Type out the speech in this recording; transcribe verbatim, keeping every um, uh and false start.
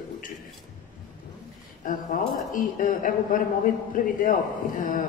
Učinjeno. Hvala. I evo, barem ovaj prvi deo.